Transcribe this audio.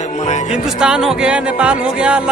मनाया जाता है। हिंदुस्तान हो गया, नेपाल हो गया।